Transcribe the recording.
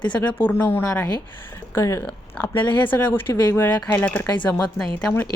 ते सगळं पूर्ण होणार आहे. आपल्याला ह्या सगळ्या गोष्टी वेगवेगळ्या खायला तर काही जमत नाही, त्यामुळे.